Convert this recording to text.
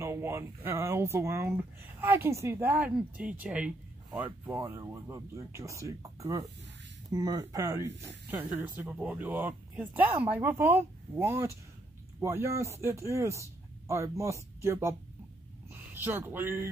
No one else around. I can see that, TJ. I thought it was a big secret. Patty's pancake secret formula. Is that a microphone? What? Why, yes, it is. I must give up. Shirley.